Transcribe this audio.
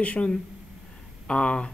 Are